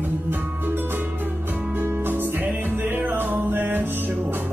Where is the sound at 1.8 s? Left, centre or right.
Right.